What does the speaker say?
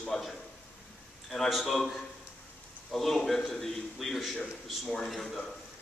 Budget. And I spoke a little bit to the leadership this morning of the